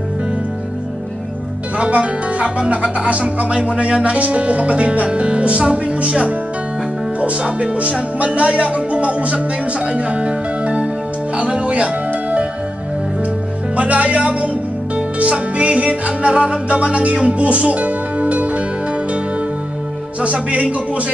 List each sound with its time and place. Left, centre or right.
1.8 s speech: right
11.3 s music: right
13.7 s speech: right
15.0 s music: right
20.2 s speech: right